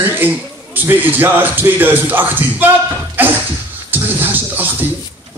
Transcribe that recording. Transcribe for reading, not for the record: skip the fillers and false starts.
In het jaar 2018. Wat? Echt? 2018?